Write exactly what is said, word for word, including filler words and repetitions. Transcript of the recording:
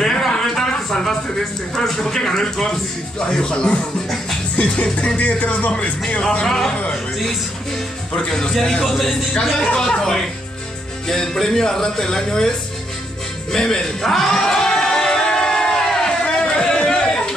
Verga, güey, esta vez te salvaste de este. Esta vez creo que ganó el Cots. Ay, ojalá. Sí, tiene, tiene tres nombres míos. Ajá. Mierda, güey. Sí, sí. Porque los Ya dijo tres de Ganó el Coto, güey. Y el premio a rata del año es Mebel. ¡Ah!